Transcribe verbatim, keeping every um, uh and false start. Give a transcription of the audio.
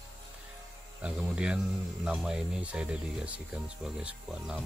Nah, kemudian nama ini saya dedikasikan sebagai sebuah nama.